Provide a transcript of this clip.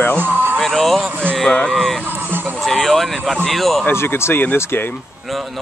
Pero como se vio en el partido, as you can see in this game, no.